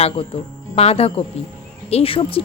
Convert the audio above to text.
স্বাগত। বাঁধাকপি এই সবজি।